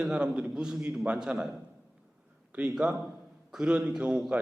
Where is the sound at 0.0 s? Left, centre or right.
Centre.